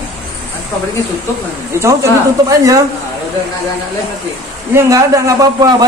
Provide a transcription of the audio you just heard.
Pabriknya tutup nanti. Ya cocok ditutup aja. Nah, udah nggak ada anak lain nanti. Iya nggak ada, nggak apa-apa.